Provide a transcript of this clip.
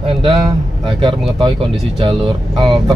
Anda agar mengetahui kondisi jalur.